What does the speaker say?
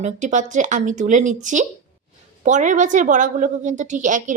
একটি পাত্রে আমি তুলে নিচ্ছি। পরের ব্যাচের বড়াগুলোকে কিন্তু ঠিক একই।